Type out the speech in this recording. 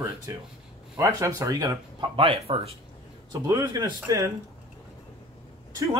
It to. Oh, actually, I'm sorry. You got to buy it first. So Blue is going to spend 200.